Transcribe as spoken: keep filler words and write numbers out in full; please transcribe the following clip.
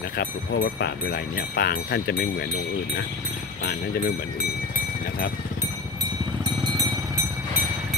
นะครับหลวงพ่อวัดป่าเวไลเนี่ยปางท่านจะไม่เหมือนองค์อื่นนะปางท่านจะไม่เหมือนอื่นนะครับ